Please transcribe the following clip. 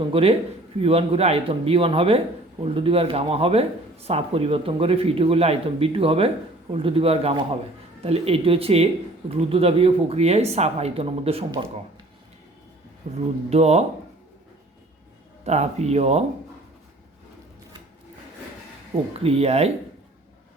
করে P1 করে আয়তন B1 হবে, whole to the power gamma হবে। চাপ পরিবর্তন করে P2 করলে আয়তন B2 হবে, whole to the power gamma হবে। তাহলে এটি হচ্ছে রুদ্ধতাপীয় প্রক্রিয়ায় চাপ আয়তনের মধ্যে সম্পর্ক। রুদ্ধ তাপীয় প্রক্রিয়ায়।